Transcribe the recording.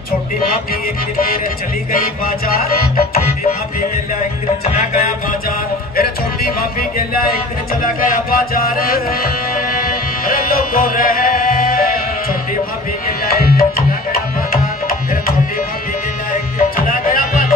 छोटी भाभी एक दिन मेरे चली गई बाजार, छोटी भाभी गेल्या एक दिन चला गया बाजार, मेरे छोटी भाभी गेल्या एक दिन चला गया बाजार। अरे लोगों रे, छोटी भाभी गेल्या एक दिन चला गया बाजार, मेरे छोटी भाभी गेल्या एक दिन चला गया बाजार।